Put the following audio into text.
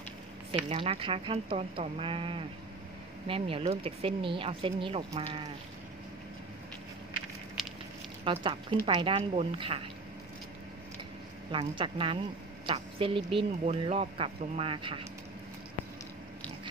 เสร็จแล้วนะคะ ขั้นตอนต่อมา แม่เหมียวเริ่มจากเส้นนี้เอาเส้นนี้หลบมา เราจับขึ้นไปด้านบนค่ะ หลังจากนั้นจับเส้นริบบิ้นวนรอบกลับลงมาค่ะ